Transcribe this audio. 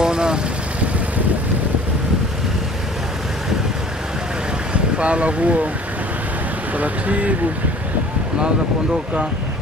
Ona msafara huo taratibu unaanza kuondoka.